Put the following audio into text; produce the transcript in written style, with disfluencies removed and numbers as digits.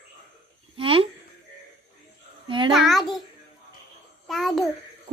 ഏ? ഏടാ?